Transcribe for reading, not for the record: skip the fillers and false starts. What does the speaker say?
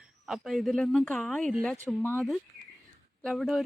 അപ്പം ഇതിലൊന്നും കായില്ല, ചുമ്മാത് അവിടെ.